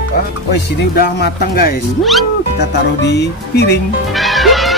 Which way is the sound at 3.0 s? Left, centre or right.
Left.